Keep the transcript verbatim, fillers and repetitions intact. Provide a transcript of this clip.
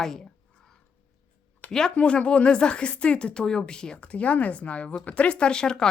Як можна було не захистити той об'єкт? Я не знаю. Ви- Три старші аркани.